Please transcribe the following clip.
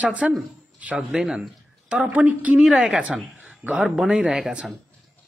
सक्छन्? सक्दैनन्। तर पनि किनिरहेका छन्, घर बनाइरहेका छन्।